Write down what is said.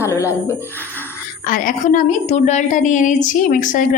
ভালো লাগবে। আর এখন আমি তুর ডালটা নিয়ে নিচ্ছি মিক্সার।